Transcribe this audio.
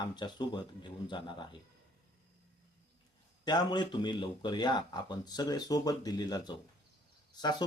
आमच्यासोबत घेऊन जाणार आहे. त्यामुळे तुम्ही लवकर या, आपण सगळे सोबत दिल्लीला जाऊ. सासू.